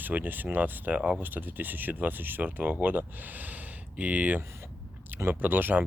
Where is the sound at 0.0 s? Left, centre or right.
Right.